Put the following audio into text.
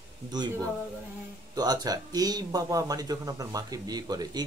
দুই বোন। হ্যাঁ। তো আচ্ছা, এই বাবা মানে যখন আপনার মাকে বিয়ে করে, এই